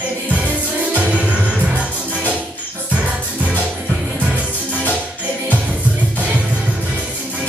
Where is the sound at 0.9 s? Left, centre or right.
Right.